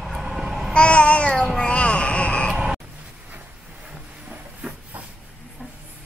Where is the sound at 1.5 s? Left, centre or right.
Left.